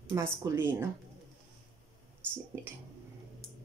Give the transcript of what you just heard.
Masculino. Sí, miren.